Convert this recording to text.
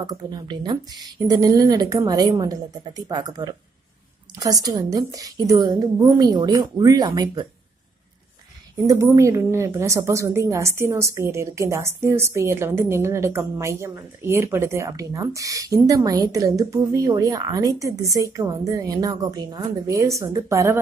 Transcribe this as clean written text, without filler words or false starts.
பார்க்க போறோம் அப்படின்னா இந்த நிலநடுக்க மறைவு மண்டலத்தை பற்றி பார்க்க போகிறோம். ஃபர்ஸ்ட் வந்து இது வந்து பூமியோடைய உள் அமைப்பு. இந்த பூமியோட உள் அமைப்புனா சப்போஸ் வந்து இங்கே அஸ்தினோஸ்பியர் இருக்குது. இந்த அஸ்தினோஸ்பியரில் வந்து நிலநடுக்கம் மையம் வந்து ஏற்படுது அப்படின்னா இந்த மையத்துலேருந்து புவியோடைய அனைத்து திசைக்கும் வந்து என்ன ஆகும் அப்படின்னா அந்த வேவ்ஸ் வந்து பரவ.